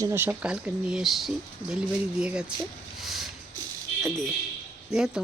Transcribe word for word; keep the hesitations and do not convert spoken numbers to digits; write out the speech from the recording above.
জন্য সব কালকে নিয়ে এসেছি, ডেলিভারি দিয়ে গেছে। দিয়ে দিয়ে।